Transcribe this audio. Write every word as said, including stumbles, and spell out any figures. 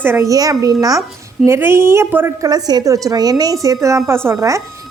செய்கிறோம். ஏன் அப்படின்னா நிறைய பொருட்களை சேர்த்து வச்சுருவோம். எண்ணெயும் சேர்த்து தான்ப்பா சொல்கிறேன்.